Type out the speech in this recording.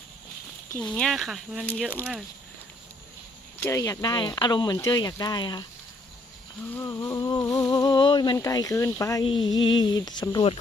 กิ่งเนี้ยค่ะ มันเยอะมาก เจออยากได้อะอารมณ์เหมือนเจออยากได้อะค่ะ โอ้ยมันใกล้เกินไป สำรวจ